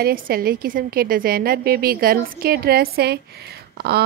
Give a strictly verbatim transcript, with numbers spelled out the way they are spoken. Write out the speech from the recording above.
Stylish किस्म के designer baby girls के ड्रेस हैं।